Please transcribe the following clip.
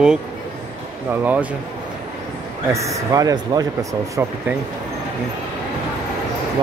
Pouco da loja. Várias lojas, pessoal, o shopping tem, né?